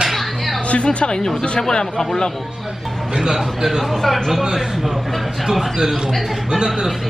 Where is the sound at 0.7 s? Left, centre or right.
Left.